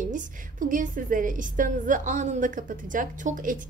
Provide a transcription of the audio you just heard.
Bugün sizlere iştahınızı anında kapatacak çok etkili